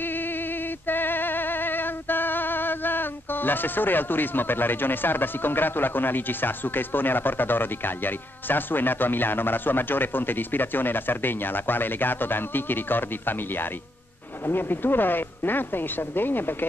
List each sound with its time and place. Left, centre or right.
0.0 s a sound: left
0.8 s music: left
14.4 s speech: left